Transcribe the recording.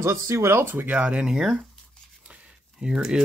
Let's see what else we got in here. Here